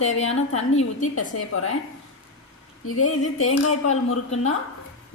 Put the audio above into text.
தேவையான தண்ணி ஊற்றி பிசைய போகிறேன். இதே இது தேங்காய் பால் முறுக்குன்னா.